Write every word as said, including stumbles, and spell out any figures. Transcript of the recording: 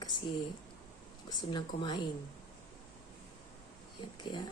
Kasi gusto nilang kumain. Yan, kaya.